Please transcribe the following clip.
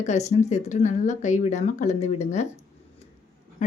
கரைசலும் சேர்த்துட்டு நல்லா கைவிடாமல் கலந்து விடுங்க.